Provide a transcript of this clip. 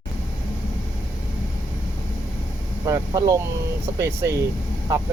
เปิดพัดลม speed 4ปรับ